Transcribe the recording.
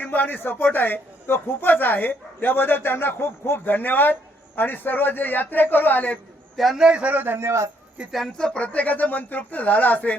आणि सपोर्ट आहे तो खूपच आहे, त्याबद्दल त्यांना खूप खूप धन्यवाद. आणि सर्व जे यात्रेकरू आले त्यांनाही सर्व धन्यवाद की त्यांचं प्रत्येकाचं मन तृप्त झालं असेल.